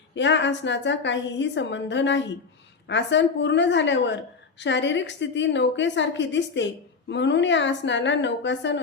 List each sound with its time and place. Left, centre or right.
0.1 s a woman's voice: left